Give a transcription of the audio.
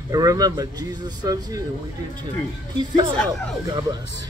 And remember, Jesus loves you, and we do too. Peace out. God bless.